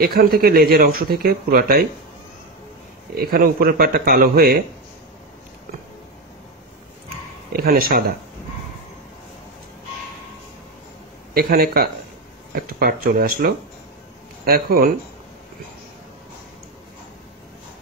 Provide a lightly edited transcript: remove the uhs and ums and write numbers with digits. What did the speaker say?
এখান থেকে লেজের অংশ থেকে পুরাটাই, এখানে উপরের পাটটা কালো হয়ে এখানে সাদা, এখানে একটা পার্ট চলে আসলো। এখন।